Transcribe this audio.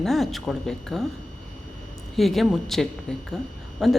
ಹಚ್ಕೊಳ್ಬೇಕು. ಹೀಗೆ ಮುಚ್ಚಿಟ್ಬೇಕು. ಒಂದು.